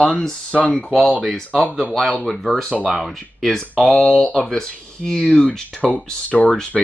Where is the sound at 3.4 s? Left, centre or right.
Centre.